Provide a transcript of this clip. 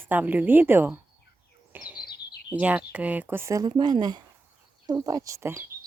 Ставлю відео, як косили в мене. Ну, бачите.